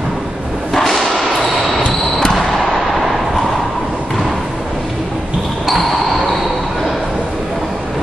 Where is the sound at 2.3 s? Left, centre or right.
Centre.